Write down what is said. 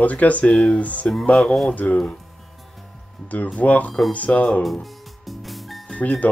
En tout cas, c'est marrant de voir comme ça, fouiller